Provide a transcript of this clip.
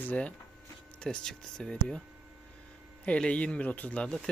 Bize test çıktısı veriyor. HL 2130'larda.